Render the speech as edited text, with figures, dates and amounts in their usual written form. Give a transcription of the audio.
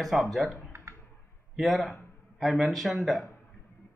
Object. Here I mentioned.